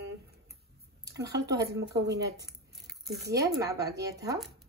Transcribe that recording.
نخلطوا هاد المكونات مزيان مع بعضياتها.